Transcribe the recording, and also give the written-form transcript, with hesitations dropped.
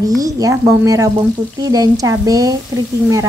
ya, bawang merah, bawang putih, dan cabai keriting merah.